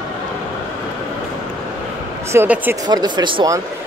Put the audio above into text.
So that's it for the first one.